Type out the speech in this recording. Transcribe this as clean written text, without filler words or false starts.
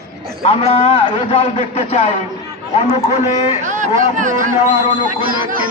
আমরা রেজাল্ট দেখতে চাই। অনুকূলে ভুয়াপুর নেওয়ার অনুকূলে।